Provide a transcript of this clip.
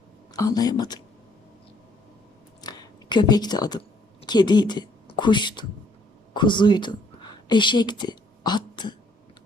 Anlayamadım. Köpekti adım, kediydi, kuştu, kuzuydu, eşekti, attı.